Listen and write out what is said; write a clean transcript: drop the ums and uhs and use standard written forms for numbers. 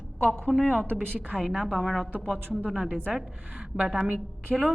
কখনোই অত বেশি খাই না বা আমার অত পছন্দ না ডেজার্ট, বাট আমি খেলেও।